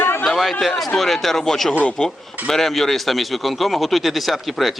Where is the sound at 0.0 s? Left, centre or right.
Left.